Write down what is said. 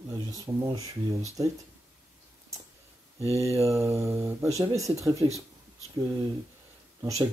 Là, en ce moment, je suis au State. Et j'avais cette réflexion, parce que dans chaque